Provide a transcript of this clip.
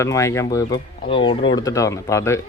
വാങ്ങിക്കാൻ പോയപ്പം അത് ഓർഡർ കൊടുത്തിട്ടാണ് വന്നത്. അപ്പോൾ അത്